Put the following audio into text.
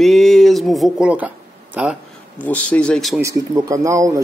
Mesmo vou colocar, tá? Vocês aí que são inscritos no meu canal, na